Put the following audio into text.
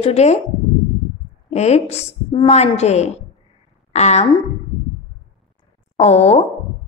Today? It's Monday. M O.